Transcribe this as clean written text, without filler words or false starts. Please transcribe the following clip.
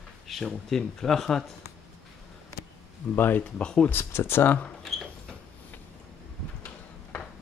שירותים, מקלחת, בית בחוץ, פצצה.